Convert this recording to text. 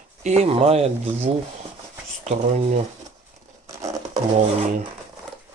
І має двохсторонню молнію.